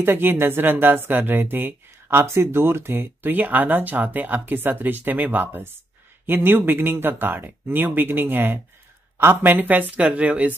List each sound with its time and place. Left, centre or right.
0.0 s speech: right